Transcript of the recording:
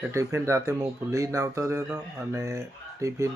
એ tiffin રાતે હું ભૂલીને આવતો રહ્યો હતો અને ટિફિન.